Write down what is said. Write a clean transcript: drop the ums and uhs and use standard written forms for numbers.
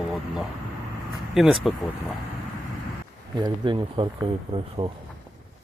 Холодно. І не спекотно. Як день у Харкові пройшов.